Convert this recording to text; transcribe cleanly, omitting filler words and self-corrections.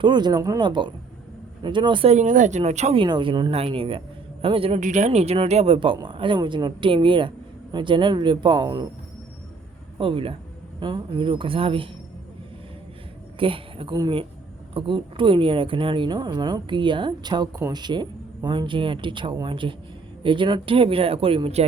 တို့တို့ကျွန်တော်ခဏခဏပေါက်တယ်ကျွန်တော်10ချိန်ကစားကျွန်တော်6ချိန်တော့ကျွန်တော်နိုင်နေဗျ။ဒါပေမဲ့ကျွန်တော်ဒီတိုင်းနေကျွန်တော်တယောက်ပဲပေါက်မှာအဲဒါကြောင့်ကျွန်တော်တင်ပေးတာနော်ကျန်တဲ့လူတွေပေါက်အောင်လို့ဟုတ်ပြီလားနော်အမျိုးတို့ကစားပြီးကဲအခုမင်းအခုတွေ့နေရတဲ့ဂဏန်းလေးနော်ဒီမှာနော်ကီးက6ခွန်8 1ချင်းက16 1ချင်းအေးကျွန်တော်ထည့်ပေးလိုက်အကွက်တွေမကြိုက်။